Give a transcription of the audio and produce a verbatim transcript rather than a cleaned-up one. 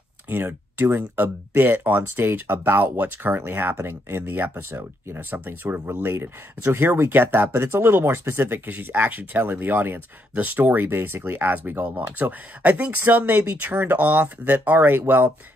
you know, doing a bit on stage about what's currently happening in the episode, you know, something sort of related. And so here we get that, but it's a little more specific because she's actually telling the audience the story basically as we go along. So I think some may be turned off that, all right, well,